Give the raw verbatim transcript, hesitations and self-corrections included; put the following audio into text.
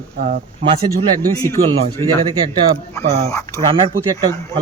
আহ, মাছের ঝোল একদমই সিকিউর নয়, সেই জায়গা থেকে একটা আহ, রান্নার প্রতি একটা ভালো।